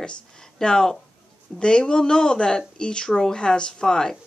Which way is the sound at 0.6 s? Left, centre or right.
Centre.